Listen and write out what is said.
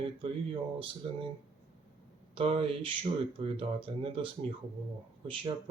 Відповів йому селянин. Та й що відповідати, не до сміху було. Хоч як.